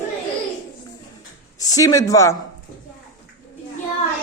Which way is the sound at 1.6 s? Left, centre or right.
Centre.